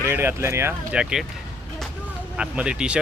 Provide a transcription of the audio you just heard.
Red घातल्याने या jacket, आतमध्ये टी शर्ट.